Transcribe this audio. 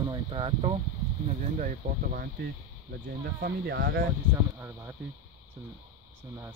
Sono entrato in azienda e porto avanti l'azienda familiare. Oggi siamo arrivati su una